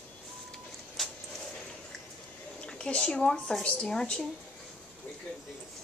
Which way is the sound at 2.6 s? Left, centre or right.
Centre.